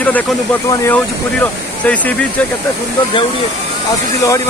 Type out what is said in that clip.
ଦେଖନ୍ତୁ, ବର୍ତ୍ତମାନ ଇଏ ହଉଛି ପୁରୀର ସେଇ ସି ବିଚ୍। କେତେ ସୁନ୍ଦର ଢେଉଟିଏ ଆସୁଛି, ଲହଡ଼ି।